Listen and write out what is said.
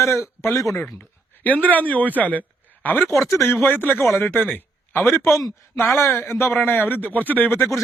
പള്ളി കൊണ്ടുപോയിട്ടുണ്ട്. എന്തിനാന്ന് ചോദിച്ചാല് അവർ കുറച്ച് ദൈവഭയത്തിലൊക്കെ വളരട്ടേന്നേ. അവരിപ്പം നാളെ എന്താ പറയണേ, അവർ കുറച്ച് ദൈവത്തെക്കുറിച്ച്.